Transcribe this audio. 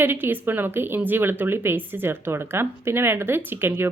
1 teaspoon നമുക്ക് ഇഞ്ചി വെളുത്തുള്ളി പേസ്റ്റ് ചേർത്ത് കൊടുക്കാം. പിന്നെ വേണ്ടത് ചിക്കൻ ക്യൂബ്.